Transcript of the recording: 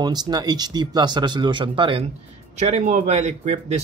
Na HD Plus resolution pa rin. Cherry Mobile equipped this